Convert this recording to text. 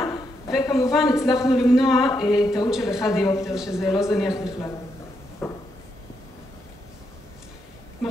וכמובן הצלחנו למנוע טעות של 1 דיופטר, שזה לא זניח בכלל.